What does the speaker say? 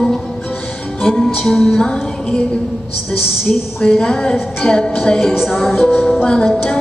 Into my ears, the secret I've kept plays on while I don't.